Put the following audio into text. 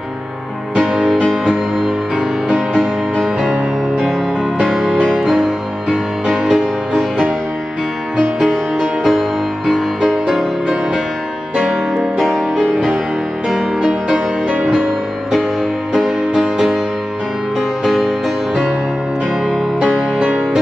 (no speech)